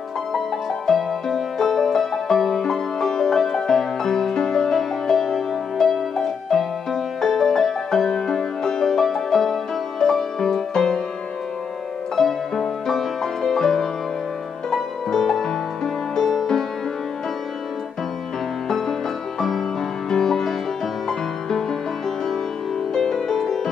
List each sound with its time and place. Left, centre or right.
0.8 s music: centre
12.2 s music: centre
18.7 s music: centre
20.1 s music: centre
22.9 s music: centre